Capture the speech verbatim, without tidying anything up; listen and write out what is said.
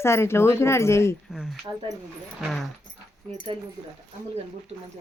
సరే, ఇట్లా ఊపినాడు చెయ్యి. వాళ్ళ తల్లి ముగ్గురు, మీ తల్లి ముగ్గురు అట. అమ్ములు కానీ బొట్టు మంచిగా.